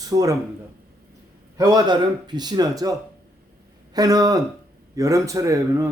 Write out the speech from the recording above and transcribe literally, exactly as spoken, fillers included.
수월합니다. 해와 달은 빛이 나죠. 해는 여름철에는.